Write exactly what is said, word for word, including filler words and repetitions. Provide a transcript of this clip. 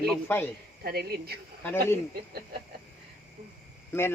บั้งไฟ ถ้าได้ลิ้นอยู่ ถ้าได้ลิ้น แม่น.